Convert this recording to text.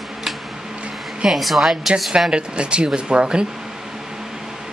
Okay, so I just found out that the tube is broken.